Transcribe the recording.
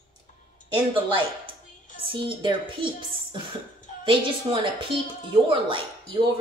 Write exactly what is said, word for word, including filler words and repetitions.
In the light. See, they're peeps. They just want to peep your light. You over.